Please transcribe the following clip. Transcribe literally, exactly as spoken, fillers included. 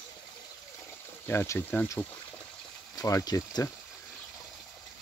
Gerçekten çok fark etti.